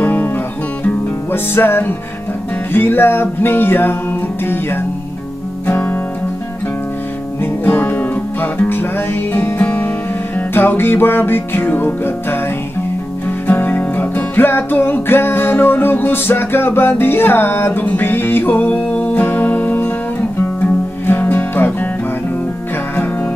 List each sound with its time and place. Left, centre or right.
0.0 s music: left
1.3 s music: left
5.7 s music: left
7.7 s music: left
8.6 s music: left
13.5 s music: left
21.1 s music: left